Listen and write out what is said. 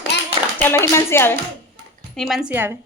ચલો, હિમાંશી આવે, હિમાંશી આવે.